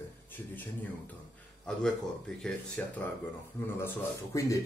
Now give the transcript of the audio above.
Ci dice Newton, a due corpi che si attraggono l'uno verso l'altro. Quindi